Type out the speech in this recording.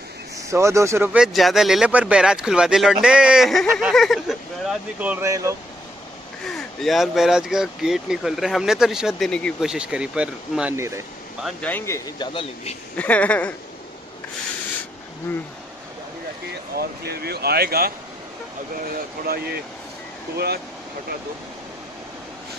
100-200 रुपये ज्यादा ले ले पर बैराज खुलवा दे लौंडे। बैराज नहीं खोल रहे हैं लोग यार, बैराज का गेट नहीं खोल रहे। हमने तो रिश्वत देने की कोशिश करी पर मान नहीं रहे। मान जाएंगे, ये ज्यादा लेंगे। आगे जाके और क्लियर व्यू आएगा अगर थोड़ा ये कोहरा हटा दो।